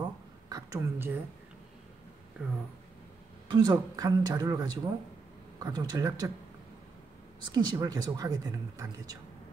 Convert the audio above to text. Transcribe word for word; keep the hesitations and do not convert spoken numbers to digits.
각종 이제 그 분석한 자료를 가지고 각종 전략적 스킨십을 계속하게 되는 단계죠.